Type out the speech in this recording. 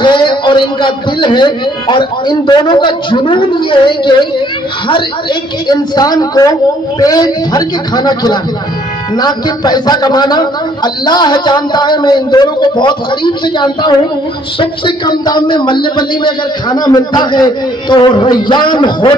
है और इनका दिल है और इन दोनों का जुनून ये है कि हर एक इंसान को पेट भर के खाना खिलाना, ना कि पैसा कमाना। अल्लाह जानता है, मैं इन दोनों को बहुत करीब से जानता हूँ। सबसे कम दाम में मल्लेपल्ली में अगर खाना मिलता है तो रैयान होटल।